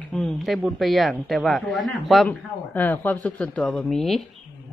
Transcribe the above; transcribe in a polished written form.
ได้บุญไปอย่าง แต่ว่าความสุขส่วนตั๋วบ่มี